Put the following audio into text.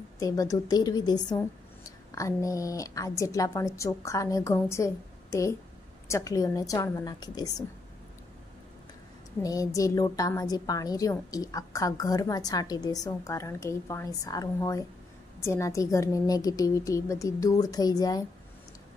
તે બધું તેરવી દેશું અને આ જેટલા પણ ચોખા ને ઘઉં છે તે ચકલીઓને ચણમાં નાખી દઈશું. ને જે લોટામાં જે પાણી રહ્યું એ આખા ઘરમાં છાંટી દેશું, કારણ કે એ પાણી સારું હોય, જેનાથી ઘરની નેગેટિવિટી બધી દૂર થઈ જાય.